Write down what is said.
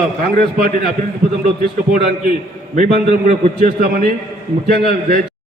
కాంగ్రెస్ పార్టీని అభివృద్ధి పథంలో తీసుకుపోవడానికి మేమందరం కూడా కృషి చేస్తామని ముఖ్యంగా.